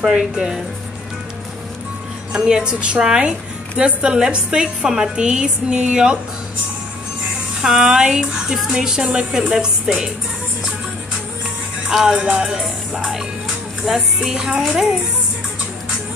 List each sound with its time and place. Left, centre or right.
0.0 s a woman's voice: centre
2.3 s a woman's voice: centre
7.6 s a woman's voice: centre
11.9 s a woman's voice: centre
12.2 s music: right
12.4 s a woman's voice: centre